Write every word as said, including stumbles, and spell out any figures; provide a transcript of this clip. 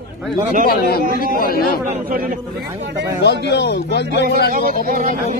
लिखित परेन, लिखित परेन। गल्ती हो, गल्ती हो।